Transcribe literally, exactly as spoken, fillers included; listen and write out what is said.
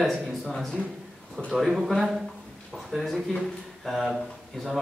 است که انسان از این خودداری بکنه، بخاطر از اینکه انسان.